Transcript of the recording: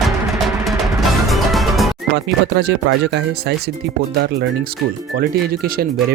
बातमीपत्राचे प्रायोजक आहे साई सिद्धी Poddar learning school, quality education.